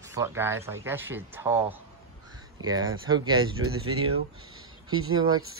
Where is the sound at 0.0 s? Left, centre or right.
Centre.